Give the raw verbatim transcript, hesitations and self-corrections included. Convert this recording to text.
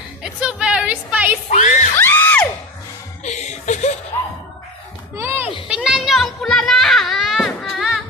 It's so very spicy. Ah! Hmm, tingnan nyo, ang pula na.